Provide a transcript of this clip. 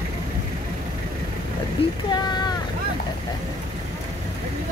Bika.